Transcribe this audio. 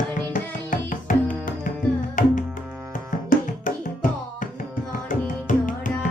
বর্ণালী সুন্দর, কি বন্ধনে।